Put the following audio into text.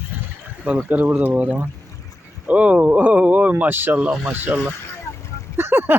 Balıkları burada bu adamın. Oo, oo, oo, maşallah maşallah.